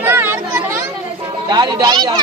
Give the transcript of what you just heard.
Daddy daddy.